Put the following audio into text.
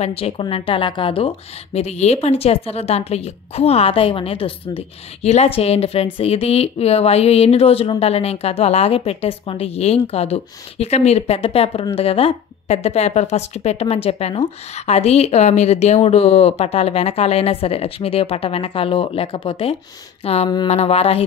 పని చేయకుండా అంటే అలా కాదు, మీరు ఏ పని చేస్తారో దాంట్లో ఎక్కువ ఆదాయం అనేది వస్తుంది. ఇలా చేయండి ఫ్రెండ్స్. ఇది అయ్యో ఎన్ని రోజులు ఉండాలని ఏం కాదు, అలాగే పెట్టేసుకోండి, ఏం కాదు. ఇక మీరు పెద్ద పేపర్ ఉంది కదా, పెద్ద పేపర్ ఫస్ట్ పెట్టమని చెప్పాను. అది మీరు దేవుడు పటాల వెనకాలైనా సరే, లక్ష్మీదేవి పట వెనకాలో లేకపోతే మన వారాహి.